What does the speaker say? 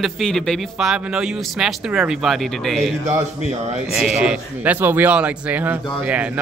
Undefeated, baby. 5-0. You smashed through everybody today. Hey, he dodged me, all right? Hey, that's what we all like to say, huh? He dodged me.